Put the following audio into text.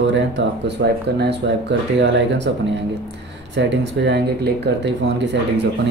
हो रहे हैं तो आपको स्वाइप करना है। स्वाइप करते ही all icons open आएंगे। सेटिंग्स पे जाएंगे, क्लिक करते ही फ़ोन की सेटिंग्स ओपन।